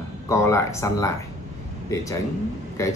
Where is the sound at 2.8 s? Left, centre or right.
Centre.